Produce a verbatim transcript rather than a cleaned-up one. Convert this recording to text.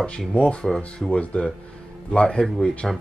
Archie Morpheus, who was the light heavyweight champion.